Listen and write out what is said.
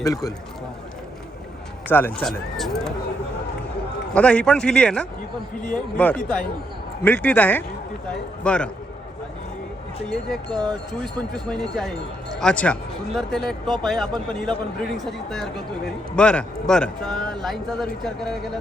बिलकुल, चालेल चालेल. दादा, ही पण फिली आहे ना? ही पण फिली आहे. मिल्कीत आहे. मिल्क टीथ आहे. मिल्कीत आहे. आणि इथं हे जे एक 24-25 महिन्याची आहे. सुंदरतेला एक टॉप आहे. आपण पण हिला पण ब्रिडिंगसाठी तयार करतोय घरी. बरं बरं तिचा लाईनचा जर विचार करायला गेला.